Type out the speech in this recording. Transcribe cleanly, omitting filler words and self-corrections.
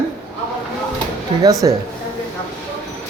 ঠিক আছে।